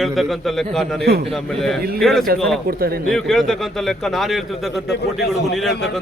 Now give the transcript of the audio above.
ಹೇಳ್ತಕ್ಕಂಥ ಲೆಕ್ಕ ನಾನು ಹೇಳ್ತೀನಿ ಆಮೇಲೆ ಕೇಳಿಸ್ಕೊ. ನೀವು ಕೇಳ್ತಕ್ಕಂಥ ಲೆಕ್ಕ, ನಾನು ಹೇಳ್ತಿರ್ತಕ್ಕಂಥ ಕೋಟಿಗಳಿಗೂ ನೀನು ಹೇಳ್ತಕ್ಕಂಥ.